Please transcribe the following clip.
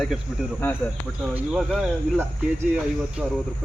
ಕೆಡಿಸ್ಬಿಟ್ಟಿದ್ರು. ಹಾಂ sir. But ಇವಾಗ ಇಲ್ಲ, ಕೆಜಿ 50-60 ರೂಪಾಯಿ.